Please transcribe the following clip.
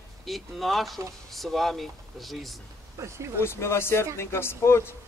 и нашу с вами жизнь. Спасибо. Пусть милосердный Господь